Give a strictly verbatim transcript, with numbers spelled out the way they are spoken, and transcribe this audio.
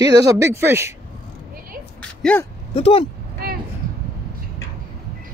See, there's a big fish. Really? Yeah, that one. Where?